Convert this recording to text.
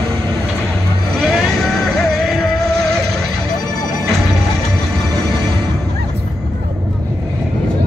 Later, hater!